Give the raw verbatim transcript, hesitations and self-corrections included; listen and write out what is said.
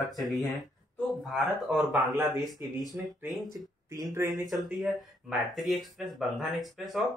चली हैं। तो भारत और बांग्लादेश के बीच में ट्रेन तीन ट्रेनें चलती है, मैत्री एक्सप्रेस, बंधन एक्सप्रेस और।